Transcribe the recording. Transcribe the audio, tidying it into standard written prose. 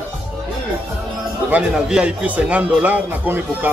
Tovandi na VIP 50 $, nakomi Bukavu.